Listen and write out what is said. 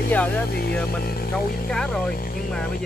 Bây giờ thì mình câu dính cá rồi, nhưng mà bây giờ.